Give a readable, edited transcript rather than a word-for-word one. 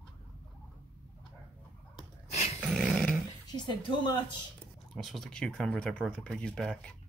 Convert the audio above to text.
She said too much. This was the cucumber that broke the piggy's back.